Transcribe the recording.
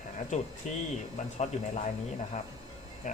หาจุดที่มันช็อตอยู่ในลายนี้นะครับ